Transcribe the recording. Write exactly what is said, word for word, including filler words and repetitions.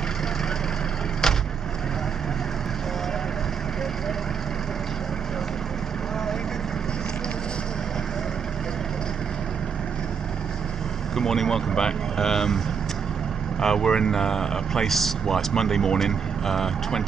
Good morning, welcome back. Um, uh, we're in uh, a place, well, it's Monday morning, uh, twenty.